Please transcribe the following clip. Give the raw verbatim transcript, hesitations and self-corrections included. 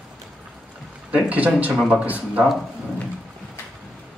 네, 기자님 질문 받겠습니다.